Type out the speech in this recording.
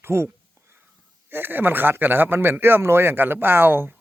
ถูก เอ๊ะ มันขัดกั๋นนะครับ มันเหมือนเอื้ออำนวยอย่างกั๋นหรือเปล่า